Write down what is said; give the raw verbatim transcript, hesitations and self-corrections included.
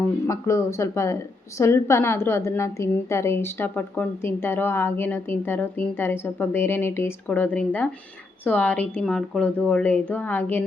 ಮಕ್ಕಳು ಸ್ವಲ್ಪ ಸ್ವಲ್ಪನಾದರೂ ಅದನ್ನು ತಿಂತಾರೆ, ಇಷ್ಟಪಟ್ಕೊಂಡು ತಿಂತಾರೋ ಹಾಗೇನೋ ತಿಂತಾರೋ ತಿಂತಾರೆ, ಸ್ವಲ್ಪ ಬೇರೆಯೇ ಟೇಸ್ಟ್ ಕೊಡೋದ್ರಿಂದ. ಸೊ ಆ ರೀತಿ ಮಾಡ್ಕೊಳ್ಳೋದು ಒಳ್ಳೆಯದು. ಹಾಗೆಯೇ.